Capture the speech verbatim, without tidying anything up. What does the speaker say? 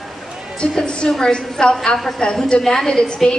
To consumers in South Africa who demanded its baby.